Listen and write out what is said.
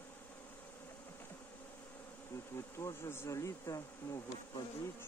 Тут вот тоже залито, могут подлить.